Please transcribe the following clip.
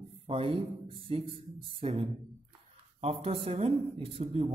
5, 6, 7. After 7 it should be